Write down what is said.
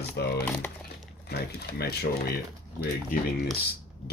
Though, and make sure we're giving this.